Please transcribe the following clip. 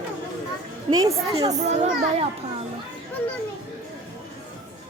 Ne istiyorsun? Buralar bayağı pahalı.